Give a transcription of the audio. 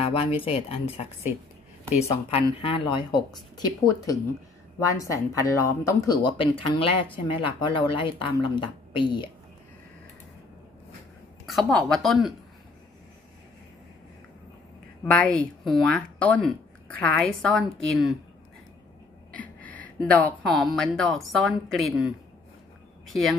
ว่านวิเศษอันศักดิ์สิทธิ์ปี 2506 ที่พูดถึงว่านแสนพันล้อมต้องถือว่าเป็นครั้งแรกใช่ไหมล่ะเพราะเราไล่ตามลำดับปี เขาบอกว่าต้น ใบหัวต้นคล้ายซ่อนกิน ดอกหอมเหมือนดอกซ่อนกลิ่น เพียง